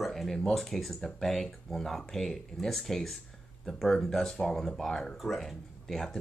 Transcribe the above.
And in most cases, the bank will not pay it. In this case, the burden does fall on the buyer. Correct. And they have to